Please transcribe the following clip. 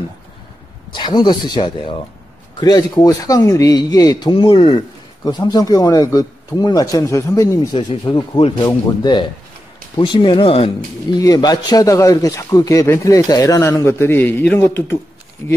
작은 거 쓰셔야 돼요. 그래야지 그 사강률이 이게 동물 그 삼성병원에 그 동물 마취하는 저희 선배님이 있어요. 저도 그걸 배운 건데 보시면은 이게 마취하다가 이렇게 자꾸 이렇게 ventilator 에러 나는 것들이 이런 것도 또 이게.